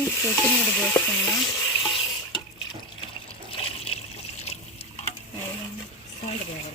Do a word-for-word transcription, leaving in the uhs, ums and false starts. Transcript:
కొత్తిమీర పోసుకుందాం.